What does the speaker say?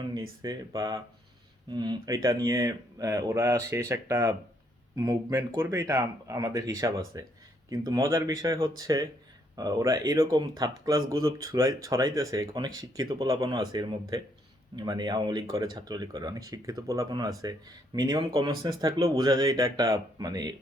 নিছে বা এটা নিয়ে ওরা শেষ একটা মুভমেন্ট করবে, এটা আমাদের হিসাব আছে। কিন্তু মজার বিষয় হচ্ছে ওরা এরকম থার্ড ক্লাস গুজব ছড়াইতেছে। অনেক শিক্ষিত পোলাপানও আছে এর মধ্যে, মানে আওয়ামী লীগ করে, ছাত্রলীগ করে, অনেক শিক্ষিত পোলাপানও আছে। Minimum common sense থাকলেও বোঝা যায় এটা একটা মানে।